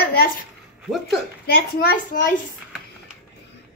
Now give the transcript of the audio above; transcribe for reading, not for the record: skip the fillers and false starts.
What the? That's my slice.